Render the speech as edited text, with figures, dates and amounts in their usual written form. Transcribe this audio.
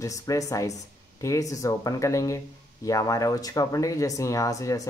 Display size, ठीक है, इसे ओपन कर लेंगे। यह हमारा हो चुका ओपन, ठीक है। जैसे यहाँ से जैसे।